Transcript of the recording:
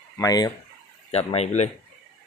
ใหม่ครับ จัดใหม่ไปเลย